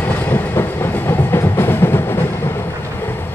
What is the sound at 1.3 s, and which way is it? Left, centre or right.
Music, left.